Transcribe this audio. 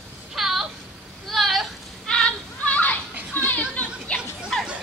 How low am I? I am not yet.